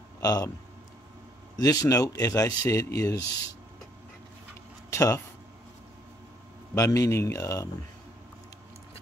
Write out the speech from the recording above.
This note, as I said, is tough by meaning.